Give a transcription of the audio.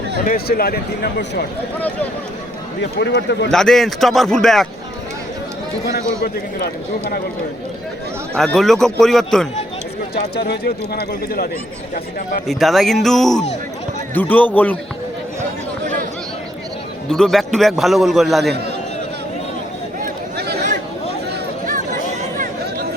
চলে এসছে লাদেন, 3 নম্বর শট। এদিকে পরিবর্তন গোল। Laden stopper full back. দুখানা গোল করেছে কিন্তু লাদেন, দুখানা গোল করেছে। আর গোলরক্ষক পরিবর্তন। স্কোর 4-4 হয়েছিল, দুখানা গোল করেছে Laden, jersey number. এই দাদা কিন্তু দুটো গোল, দুটো back to back ভালো গোল করে লাদেন।